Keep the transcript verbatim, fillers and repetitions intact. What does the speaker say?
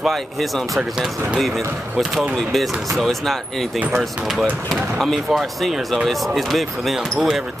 Despite his um, circumstances of leaving, was totally business, so it's not anything personal. But I mean, for our seniors though, it's, it's big for them. Whoever.